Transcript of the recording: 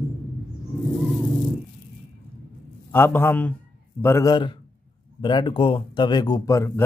अब हम burger bread को तवे के ऊपर।